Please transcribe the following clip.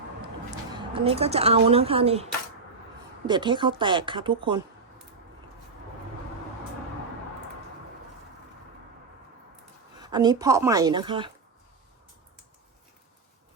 อันนี้ก็จะเอานะคะนี่ เด็ดให้เขาแตกค่ะทุกคน อันนี้เพาะใหม่นะคะ